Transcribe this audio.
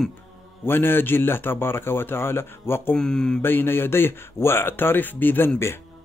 وناجي الله تبارك وتعالى وقم بين يديه واعترف بذنبه.